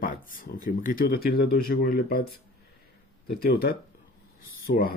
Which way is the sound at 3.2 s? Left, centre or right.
Left.